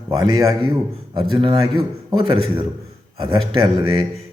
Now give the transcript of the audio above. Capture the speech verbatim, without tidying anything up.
ವಾಲಿಯಾಗಿಯೂ ಅರ್ಜುನನಾಗಿಯೂ ಅವತರಿಸಿದರು. ಅದಷ್ಟೇ ಅಲ್ಲದೆ.